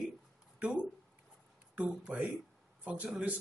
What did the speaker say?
to 2 pi. Functional is